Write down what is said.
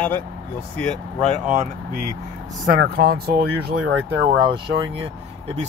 Have it, you'll see it right on the center console, usually right there where I was showing you. It'd be